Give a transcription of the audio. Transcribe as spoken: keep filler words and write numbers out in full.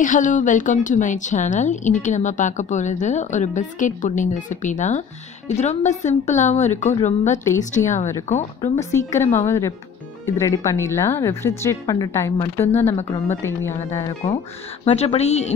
Hello, welcome to my channel. இன்றைக்கி நம்ம பார்க்க போகிறது ஒரு biscuit pudding recipe தான். இது ரொம்ப சிம்பிளாகவும் இருக்கும், ரொம்ப டேஸ்டியாகவும் இருக்கும், ரொம்ப சீக்கிரமாகவும் ரெப் இது ரெடி பண்ணிடலாம். ரெஃப்ரிஜரேட் பண்ணுற டைம் மட்டும்தான் நமக்கு ரொம்ப தேவையானதாக இருக்கும். மற்றபடி.